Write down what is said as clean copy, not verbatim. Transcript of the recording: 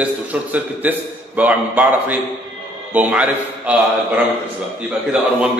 Test و short circuit test، بعرف إيه؟ بقوم عارف ال parameters بقى. يبقى كده R1.